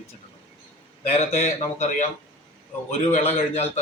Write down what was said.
നേരത്തെ നമുക്കറിയാം, ഒരു വിള കഴിഞ്ഞാൽ.